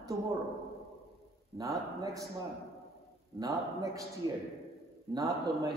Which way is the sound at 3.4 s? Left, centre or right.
Centre.